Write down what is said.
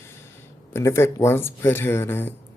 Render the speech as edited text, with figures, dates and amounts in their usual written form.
เป็น effect once per turn นะฮะ